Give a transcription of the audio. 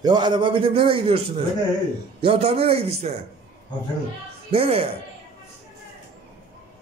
Ya araba binip nereye gidiyorsunuz? Nereye? Ya ta nereye gidiyorsun? Nereye?